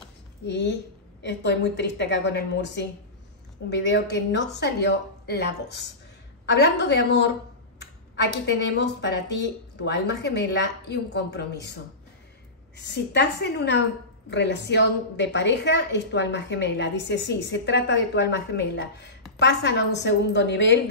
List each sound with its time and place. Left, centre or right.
0.5 s a woman's voice: left